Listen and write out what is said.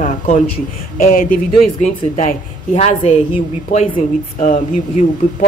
Our country. Davido is going to die. He will be poisoned with he will be.